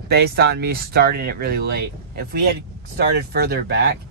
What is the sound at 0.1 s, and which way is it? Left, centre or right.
Speech, right.